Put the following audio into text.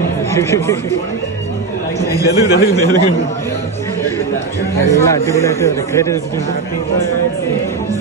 എല്ലാം അടിപൊളിയായിട്ട് ഡെക്കറേറ്റ് ചെയ്തിട്ടുണ്ട്.